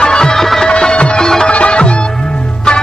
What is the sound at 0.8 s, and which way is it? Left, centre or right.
Music, left.